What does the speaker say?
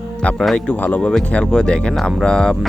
আপনারা একটু ভালোভাবে খেয়াল করে দেখেন, আমরা